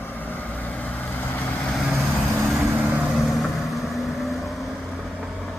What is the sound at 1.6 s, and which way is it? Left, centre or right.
Vehicle, centre.